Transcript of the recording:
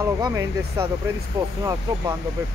Analogamente è stato predisposto un altro bando per